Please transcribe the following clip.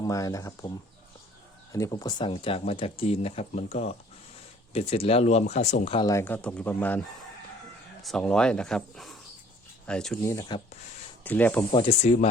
มายนะครับผม อันนี้ผมก็สั่งมาจากจีนนะครับ มันก็ เบ็ดเสร็จแล้วรวมค่าส่งค่าอะไรก็ตกอยู่ประมาณ 200 นะครับ ไอชุดนี้นะครับ ทีแรกผมก็จะซื้อมา